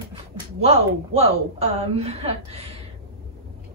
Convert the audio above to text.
Whoa, whoa.